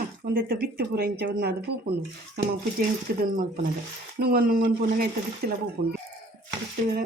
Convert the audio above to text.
ಒಂದೆತ್ತ ಬಿತ್ತು ಪೂರ ಇಂಚ ಒಂದಾದ್ ಪೋಪುಂಡು. ನಮ್ಮ ಪುಜೆ ಎಂಕುದು ಮಲ್ಪುನಗ ನುಂಗೊಂದು ನುಂಗೊಂದು ಪೋನಗ ಐತ ಬಿತ್ತುಲ ಪೋಪುಂಡು. ಬಿತ್ತು.